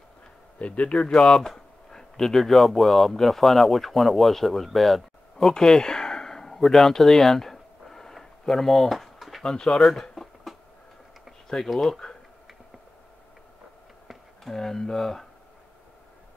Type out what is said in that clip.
They did their job, did their job well. I'm going to find out which one it was that was bad. Okay, we're down to the end. Got them all unsoldered. Let's take a look. And